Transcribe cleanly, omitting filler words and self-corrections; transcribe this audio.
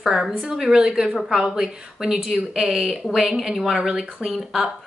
Firm. This will be really good for probably when you do a wing and you want to really clean up.